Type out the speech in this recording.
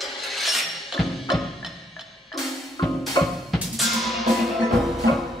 (no speech)